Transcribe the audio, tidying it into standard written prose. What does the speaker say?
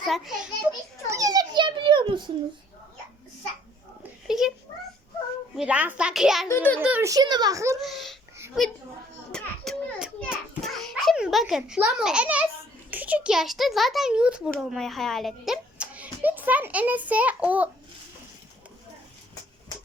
Bu göze kıyabiliyor musunuz? Peki. Biraz da kıyar. Dur dur dur. Şimdi bakın. Şimdi bakın. Lamo. Enes küçük yaşta zaten YouTuber olmayı hayal ettim. Lütfen Enes'e o.